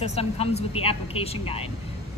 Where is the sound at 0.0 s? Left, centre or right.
Left.